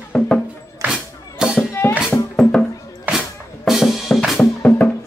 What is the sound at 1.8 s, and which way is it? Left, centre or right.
Music, left.